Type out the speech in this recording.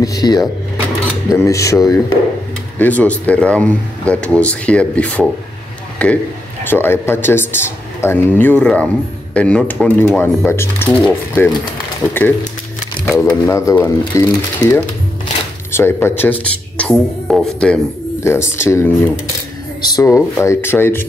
Here, let me show you. This was the RAM that was here before. Okay, so I purchased a new RAM, and not only one but two of them. Okay, I have another one in here. So I purchased two of them. They are still new. So I tried.